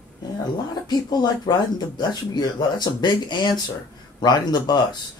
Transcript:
Yeah, a lot of people like riding the. That's a big answer. Riding the bus.